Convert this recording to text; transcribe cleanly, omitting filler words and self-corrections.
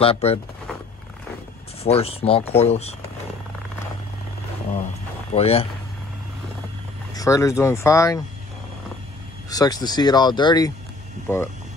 Flatbed, 4 small coils. But yeah, trailer's doing fine. Sucks to see it all dirty, but.